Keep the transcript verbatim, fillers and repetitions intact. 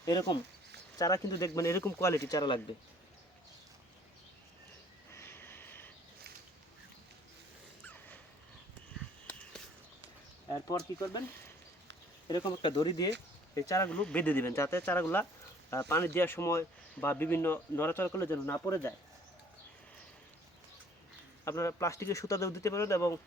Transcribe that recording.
এরকম চারা কিন্তু দেখবেন, এরকম কোয়ালিটি চারা লাগবে। এরপর কি করবেন, এরকম একটা দড়ি দিয়ে এই চারাগুলো বেঁধে দিবেন, যাতে চারাগুলা পানি দেওয়ার সময় বা বিভিন্ন নড়াচড়া করলে যেন না পড়ে যায়। আপনারা প্লাস্টিকের সুতা দিয়েও দিতে পারেন এবং।